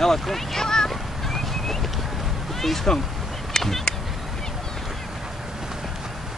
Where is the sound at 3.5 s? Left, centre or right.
Centre.